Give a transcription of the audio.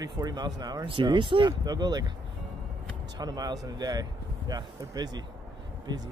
40 miles an hour. Seriously? So, yeah, they'll go like a ton of miles in a day. Yeah, they're busy. Busy.